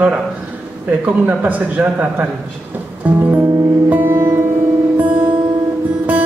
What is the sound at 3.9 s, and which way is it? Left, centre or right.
Music, right.